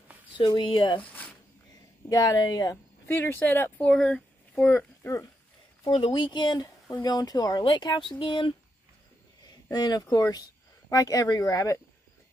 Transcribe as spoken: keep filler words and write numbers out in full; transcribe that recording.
So we uh, got a uh, feeder set up for her for, for the weekend. We're going to our lake house again. And then, of course, like every rabbit,